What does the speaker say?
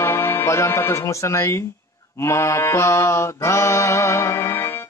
বাজান, তাতে সমস্যা নাই। মা পা ধা।